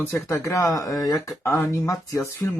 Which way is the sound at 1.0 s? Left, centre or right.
Left.